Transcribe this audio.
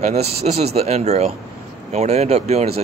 And this is the Endrail. And what I end up doing is I